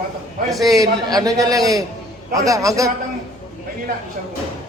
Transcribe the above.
Kasi ano niya lang eh. Hanggang Maynila, isang.